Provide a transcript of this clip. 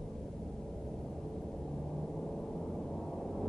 (no speech)